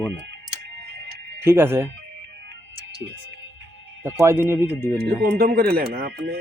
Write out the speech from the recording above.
না। ঠিক আছে। ঠিক আছে। তা কয়দিনের ভিতর দিবেন না? কম টম করে নেন আপনি।